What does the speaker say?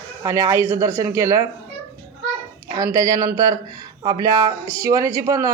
आणि आईचं दर्शन केलं. आणि त्याच्यानंतर आपल्या शिवानीची पण.